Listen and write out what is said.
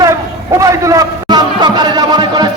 উবাইদুল হক মনে করেছে।